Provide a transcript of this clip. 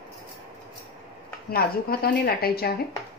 नाजूक हाताने लाटायचे आहे.